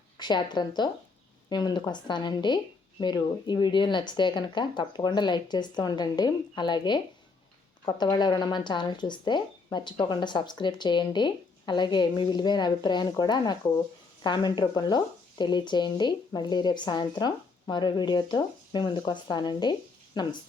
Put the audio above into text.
క్షేత్రంతో మీ ముందుకు వస్తానండి. మీరు ఈ వీడియో నచ్చితే కనుక తప్పకుండా లైక్ చేస్తూ ఉండండి. అలాగే కొత్త వాళ్ళు ఎవరైనా మన ఛానల్ చూస్తే మర్చిపోకుండా సబ్స్క్రైబ్ చేయండి. అలాగే మీ విలువైన అభిప్రాయాన్ని కూడా నాకు కామెంట్ రూపంలో తెలియచేయండి. మళ్ళీ రేపు సాయంత్రం మరో వీడియోతో మీ ముందుకు వస్తానండి. నమస్తే.